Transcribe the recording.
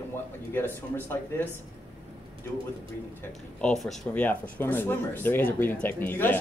When you get a swimmer's like this, do it with a breathing technique. Oh, for swimmers, there is a breathing technique. You guys